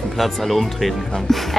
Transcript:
Platz alle umtreten kann.